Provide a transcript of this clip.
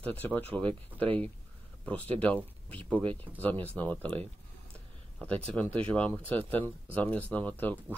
Jste třeba člověk, který prostě dal výpověď zaměstnavateli a teď si vemte, že vám chce ten zaměstnavatel už